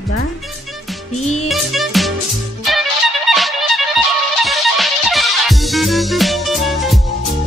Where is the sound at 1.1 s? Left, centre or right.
Left.